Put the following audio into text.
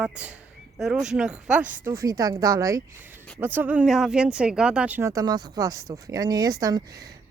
Różnych chwastów i tak dalej, bo co bym miała więcej gadać na temat chwastów? Ja nie jestem